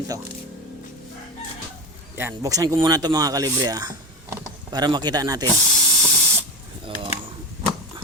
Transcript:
Ito. Yan, buksan ko muna ito mga kalibre ah. Para makita natin. Oh.